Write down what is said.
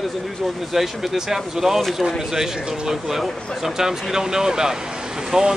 As a news organization, but this happens with all news organizations on a local level. Sometimes we don't know about it. So call on